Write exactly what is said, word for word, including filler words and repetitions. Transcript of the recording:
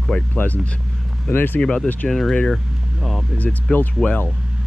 Quite pleasant. The nice thing about this generator um, is it's built well.